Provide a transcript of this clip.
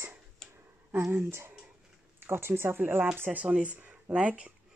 And got himself a little abscess on his leg.